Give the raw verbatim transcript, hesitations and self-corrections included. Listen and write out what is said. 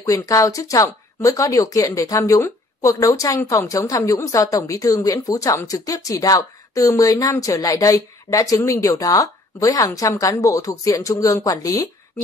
Quyền cao chức trọng mới có điều kiện để tham nhũng. Cuộc đấu tranh phòng chống tham nhũng do Tổng Bí thư Nguyễn Phú Trọng trực tiếp chỉ đạo từ mười năm trở lại đây đã chứng minh điều đó, với hàng trăm cán bộ thuộc diện Trung ương quản lý.